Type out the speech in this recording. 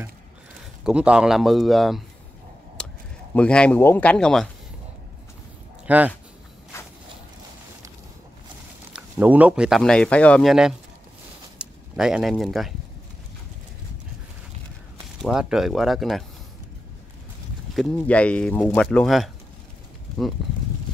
Cũng toàn là 12 14 cánh không à ha. Nụ nút thì tầm này phải ôm nha anh em. Đấy anh em nhìn coi. Quá trời quá đất nè. Kính dày mù mịt luôn ha. Ừ.